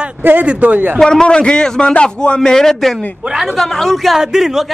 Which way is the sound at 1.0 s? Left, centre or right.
Centre.